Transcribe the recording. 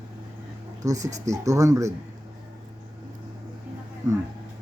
260, 200.